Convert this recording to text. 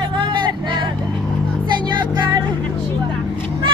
Gobernar, señor Carlos.